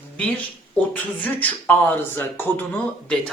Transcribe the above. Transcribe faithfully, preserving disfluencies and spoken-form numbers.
bir otuz üç arıza kodunu detaylı.